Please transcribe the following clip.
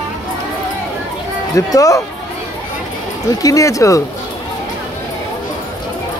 দীপ্ত, তুমি কি নিয়েছো?